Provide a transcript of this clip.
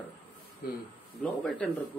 Global tender.